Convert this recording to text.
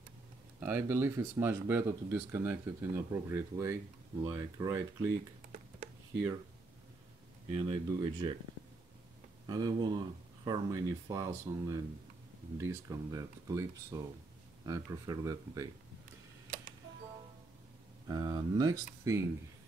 I believe it's much better to disconnect it in an appropriate way, like right click here and I do eject. I don't want to harm any files on the disk on that clip, so I prefer that way. Next thing.